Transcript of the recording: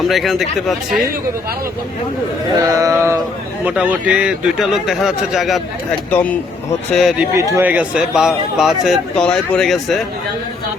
আমরা এখানে দেখতে পাচ্ছি মোটামুটি দুইটা লোক দেখা যাচ্ছে জায়গা একদম হচ্ছে রিপিট হয়ে গেছে, বা বাসের তলায় পড়ে গেছে।